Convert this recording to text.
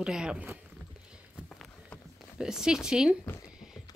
Out. But sitting.